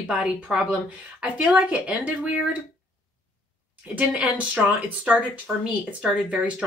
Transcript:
Body Problem. I feel like it ended weird. It didn't end strong. It started, for me, it started very strong.